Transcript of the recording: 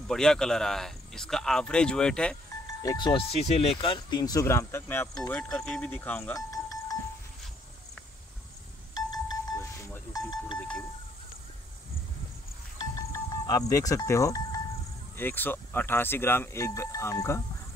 बढ़िया कलर आया है। इसका एवरेज वेट है 180 से लेकर 300 ग्राम तक। मैं आपको वेट करके भी दिखाऊंगा। आप देख सकते हो 188 ग्राम एक आम का।